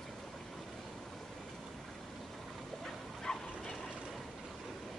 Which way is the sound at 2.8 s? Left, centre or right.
Left.